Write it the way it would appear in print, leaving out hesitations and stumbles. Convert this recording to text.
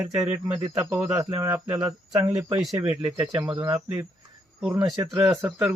रेटमध्ये तफावत असल्यामुळे आपल्याला चांगले पैसे भेटले. त्याच्यामधून आपली पूर्ण क्षेत्र 70.